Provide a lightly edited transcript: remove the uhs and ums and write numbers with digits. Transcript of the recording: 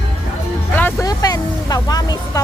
เราซื้อเป็นแบบว่ามีสตรอ